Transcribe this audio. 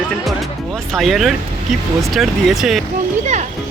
ও সাইয়ারের কি পোস্টার দিয়েছে।